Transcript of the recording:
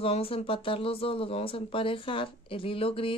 Vamos a empatar los dos, los vamos a emparejar, el hilo gris.